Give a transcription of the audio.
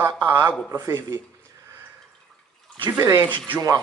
a água para ferver. Diferente de um